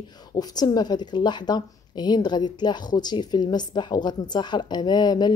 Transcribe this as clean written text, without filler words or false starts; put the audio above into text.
وفي تما في هذيك اللحظة هند غادي تلاح خوتي في المسبح وغتنتحر امام.